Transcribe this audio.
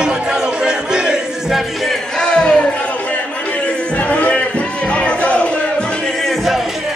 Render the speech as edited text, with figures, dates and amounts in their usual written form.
Delaware, my niggas is heavy there. Delaware, my niggas is heavy there. Put your hands up. Put your hands up.